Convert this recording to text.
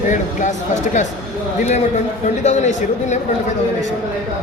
Class first class. దీనిలో ఏమో 20,000 వేసారు, దీనిలో ఏమో 25,000 వేసారు.